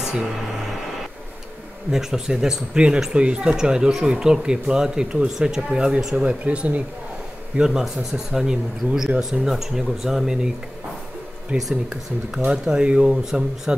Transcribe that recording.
Nešto se je desilo prije nego što je i stečaj došao i tolike plate i to je sreća, pojavio se ovaj predsjednik i odmah sam se sa njim udružio, ja sam inače njegov zamjenik predsjednika sindikata i on sam sad.